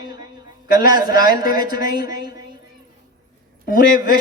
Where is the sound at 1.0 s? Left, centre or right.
Left.